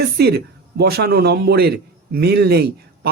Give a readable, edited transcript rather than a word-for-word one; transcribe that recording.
এসএসসির বসানো নম্বরের মিল নেই।